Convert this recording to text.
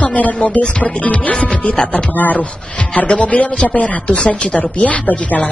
Pameran mobil seperti ini seperti tak terpengaruh. Harga mobilnya mencapai ratusan juta rupiah bagi kalangan.